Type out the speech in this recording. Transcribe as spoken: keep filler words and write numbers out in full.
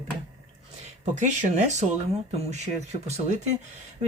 Поки що не солимо, тому що якщо посолити,